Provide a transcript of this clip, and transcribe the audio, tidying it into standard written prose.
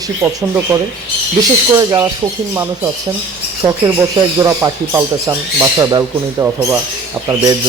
পছন্দ করে। বিশেষ করে যারা শৌখিন মানুষ আছেন, শখের বসে এক জোড়া পাখি পালতে চান বাসার ব্যালকনিতে অথবা আপনার বেডরুম।